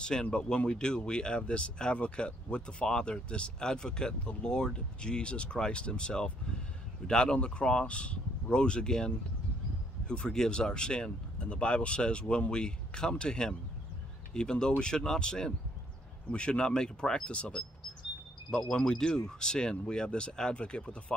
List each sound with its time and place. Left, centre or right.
0.0 s speech: centre